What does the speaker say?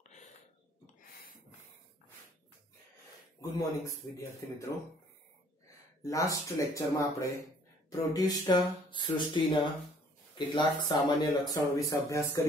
Good morning વિદ્યાર્થી મિત્રો. Last લેક્ચરમાં આપણે પ્રોટિસ્ટા સૃષ્ટિના કેટલાક સામાન્ય લક્ષણો વિશે અભ્યાસ કરી.